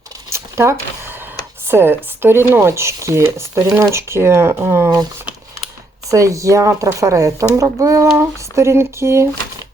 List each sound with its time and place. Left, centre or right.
0.3 s a sound: right
1.6 s speech: right
6.1 s speech: right